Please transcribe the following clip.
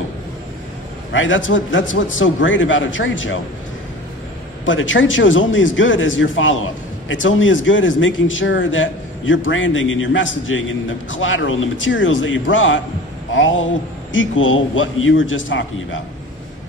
Right? That's what's so great about a trade show. But a trade show is only as good as your follow-up. It's only as good as making sure that your branding and your messaging and the collateral and the materials that you brought all equal what you were just talking about.